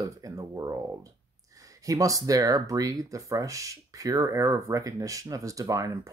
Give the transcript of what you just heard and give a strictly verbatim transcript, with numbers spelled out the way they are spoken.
In the world. He must there breathe the fresh, pure air of recognition of his divine importance.